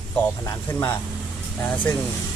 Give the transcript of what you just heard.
ก่อผนังขึ้นมานะซึ่ง